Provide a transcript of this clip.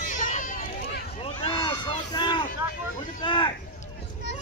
Slow down, slow down. Look at that.